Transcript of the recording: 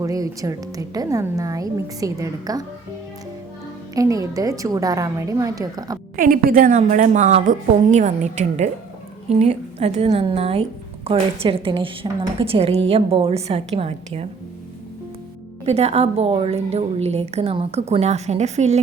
കൂടി ഒഴിച്ചെടുത്തിട്ട് നന്നായി മിക്സ് ചെയ്തെടുക്കുക. ഇനി ഇത് ചൂടാറാൻ വേണ്ടി മാറ്റി വെക്കുക. ഇനിയിപ്പോൾ ഇത് നമ്മളെ മാവ് പൊങ്ങി വന്നിട്ടുണ്ട്. ഇനി അത് നന്നായി കുഴച്ചെടുത്തതിന് ശേഷം നമുക്ക് ചെറിയ ബോൾസാക്കി മാറ്റുക. ഇപ്പോൾ ഇത് ആ ബോളിന്റെ ഉള്ളിലേക്ക് നമുക്ക് കുനാഫേന്റെ ഫില്ലിംഗ്.